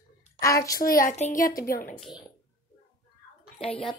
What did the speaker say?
Actually, I think you have to be on a game. Yeah, you have